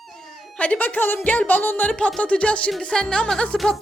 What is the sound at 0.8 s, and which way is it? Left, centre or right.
Speech, left.